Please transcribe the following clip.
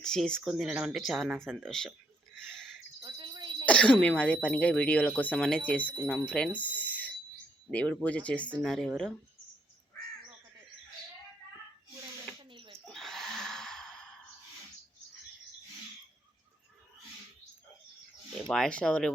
చేసుకొని తినడం అంటే చాలా సంతోషం. మేము అదే పనిగా వీడియోల కోసం అనే చేసుకున్నాం ఫ్రెండ్స్. దేవుడి పూజ చేస్తున్నారు ఎవరు. Voice over.